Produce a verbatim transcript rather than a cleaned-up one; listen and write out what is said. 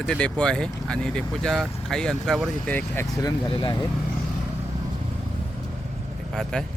इथे डेपो आहे आणि डेपोच्या काही अंतरावर इथे एक ॲक्सिडेंट झालेला आहे. हे पाहत आहे.